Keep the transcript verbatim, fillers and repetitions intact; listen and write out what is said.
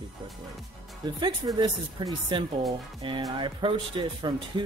Too quickly. The fix for this is pretty simple, and I approached it from two